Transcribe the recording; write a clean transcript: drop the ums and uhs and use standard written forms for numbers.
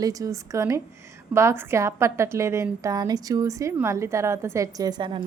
చూసుకొని box cap పట్టట్లేదు ఏంటా అని చూసి మళ్ళీ తర్వాత సెట్ చేశాను.